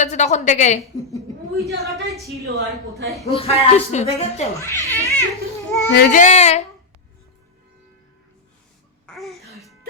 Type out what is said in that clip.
যাচ্ছে তখন থেকে। ওই জায়গাটায় ছিল, আর কোথায়? কোথায় আসলো দেখেছো? এই যে।